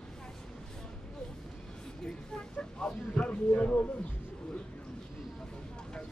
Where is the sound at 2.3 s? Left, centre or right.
Left.